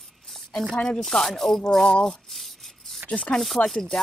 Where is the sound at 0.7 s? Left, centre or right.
Left.